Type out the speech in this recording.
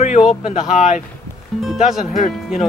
You open the hive, it doesn't hurt, you know,